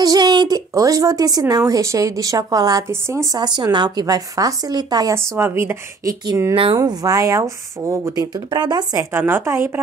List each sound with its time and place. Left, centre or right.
0.0 s a woman's voice: right
2.9 s a woman's voice: right
3.3 s a woman's voice: right
5.1 s a woman's voice: right
6.5 s speech: right
6.8 s a woman's voice: right
8.1 s a woman's voice: right
9.1 s a woman's voice: right